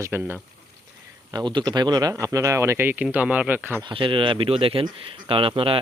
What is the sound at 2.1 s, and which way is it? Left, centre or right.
Speech, right.